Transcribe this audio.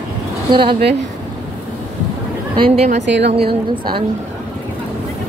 Grabe. Ay, hindi, masilong yun dun sa ano.